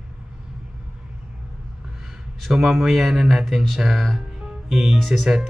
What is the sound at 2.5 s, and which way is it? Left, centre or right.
Speech, centre.